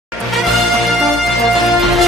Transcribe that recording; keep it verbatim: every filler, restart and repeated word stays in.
(no speech)